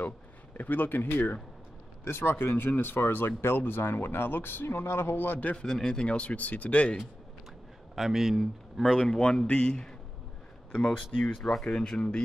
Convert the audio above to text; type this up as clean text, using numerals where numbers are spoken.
So if we look in here, this rocket engine, as far as like bell design and whatnot, looks, you know, not a whole lot different than anything else you'd see today. I mean, Merlin 1D, the most used rocket engine.